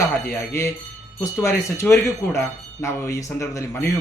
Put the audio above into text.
ಹಾದಿಯಾಗಿ ಉಸ್ತುವಾರಿ ಸಚಿವರಿಗೂ ಕೂಡ ನಾವು ಈ ಸಂದರ್ಭದಲ್ಲಿ ಮನವಿ.